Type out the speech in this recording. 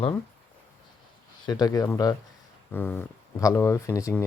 সেটাকে আমরা ভালোভাবে ফিনিশিং।